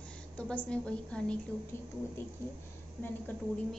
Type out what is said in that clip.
तो बस मैं वही खाने के लिए उठी। तो देखिए मैंने कटोरी में।